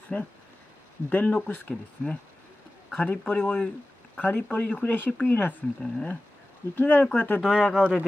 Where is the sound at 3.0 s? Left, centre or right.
Left.